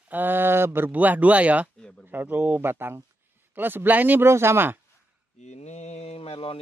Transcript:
Berbuah dua ya. Iya, berbuah. Satu batang. Kalau sebelah ini bro sama. Ini melon.